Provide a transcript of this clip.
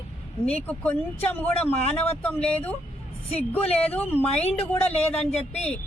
నీకు కొంచెం కూడా మానవత్వం లేదు, సిగ్గు లేదు, మైండ్ కూడా లేదని చెప్పి.